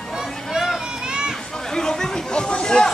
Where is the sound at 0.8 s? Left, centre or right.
Right.